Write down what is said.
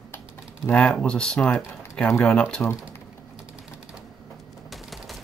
That was a snipe. Okay, I'm going up to him.